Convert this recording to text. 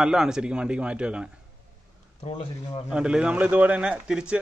നല്ലതാണ് ശരിക്കും വണ്ടിക്ക് മാറ്റി വെക്കണേ. കണ്ടില്ലേ, ഇത് നമ്മൾ ഇതുപോലെ തന്നെ തിരിച്ച്.